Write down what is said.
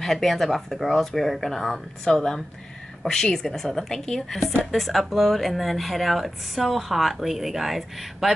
Headbands I bought for the girls. We're gonna sew them. Or she's gonna sew them. Thank you. Set this upload and then head out. It's so hot lately, guys. But